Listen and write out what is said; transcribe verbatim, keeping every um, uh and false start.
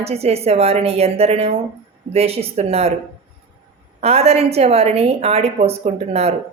మంచి చేసే వారిని ఎందరినో ద్వేషిస్తున్నారు. ఆదరించే వారిని ఆడిపోసుకుంటున్నారు.